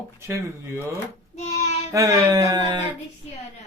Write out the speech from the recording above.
Çevir diyor. Evet. Düşüyorum.